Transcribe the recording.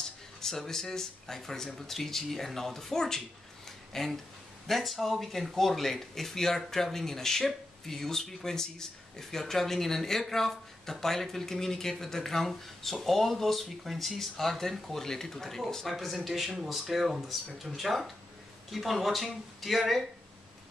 Services like, for example, 3G and now the 4G. And that's how we can correlate. If we are traveling in a ship, we use frequencies. If we are traveling in an aircraft, the pilot will communicate with the ground. So all those frequencies are then correlated to the radio. My presentation was clear on the spectrum chart. Keep on watching TRA.